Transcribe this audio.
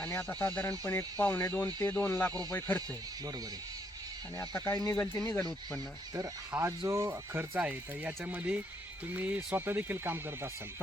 आणि आता साधारणपणे एक 1.75 ते 2 लाख रुपये खर्च आहे. बरोबर आहे. आणि आता काय निघल ते निघल उत्पन्न. तर हा जो खर्च आहे, तर याच्यामध्ये तुम्ही स्वतः देखील काम करत असाल?